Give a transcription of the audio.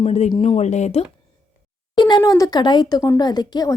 ಮಾಡಿದ್ರೆ ಇನ್ನೂ ಒಳ್ಳೆಯದು. ನಾನು ಒಂದು ಕಡಾಯಿ ತೊಗೊಂಡು ಅದಕ್ಕೆ.